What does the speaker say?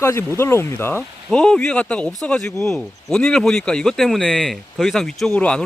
까지 못 올라옵니다. 더 위에 갔다가 없어가지고 원인을 보니까 이것 때문에 더 이상 위쪽으로 안